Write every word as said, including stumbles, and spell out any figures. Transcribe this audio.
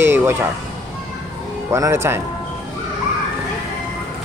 Watch out. One at a time.